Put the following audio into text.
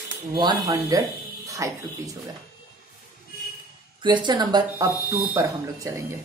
105 rupees होगा। Question number अब 2 पर हम लोग चलेंगे।